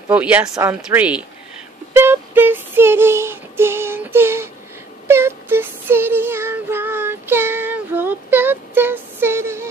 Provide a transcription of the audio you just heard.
Vote yes on 3. Built this city, din, din. Built this city on rock and roll. Built this city.